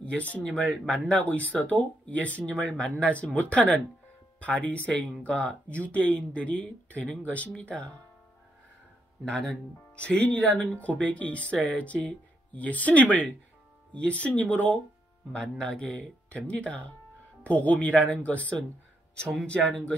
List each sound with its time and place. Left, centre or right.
0.3 s speech: centre
9.3 s speech: centre
9.9 s speech: centre